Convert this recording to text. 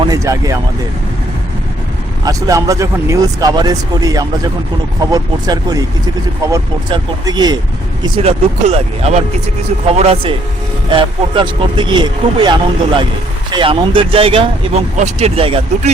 মনে জাগে আমাদের। আসলে আমরা যখন নিউজ কাভারেজ করি, আমরা যখন কোনো খবর প্রচার করি, কিছু কিছু খবর প্রচার করতে গিয়ে কিছুটা দুঃখ লাগে, আবার কিছু কিছু খবর আছে প্রকাশ করতে গিয়ে খুবই আনন্দ লাগে। সেই আনন্দের জায়গা এবং কষ্টের জায়গা দুটোই।